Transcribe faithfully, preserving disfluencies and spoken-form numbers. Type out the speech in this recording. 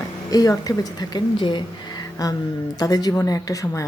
এই অর্থে বেঁচে থাকেন যে তাদের জীবনে একটা সময়।